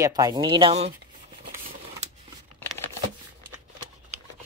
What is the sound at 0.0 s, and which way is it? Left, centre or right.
Speech, centre.